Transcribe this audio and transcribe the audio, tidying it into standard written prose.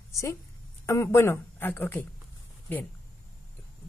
¿Sí? Bueno, ok, bien.